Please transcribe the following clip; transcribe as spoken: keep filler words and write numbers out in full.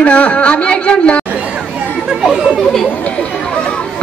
না। আমি একজন।